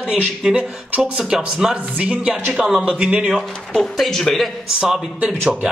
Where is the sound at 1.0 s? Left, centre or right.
Centre.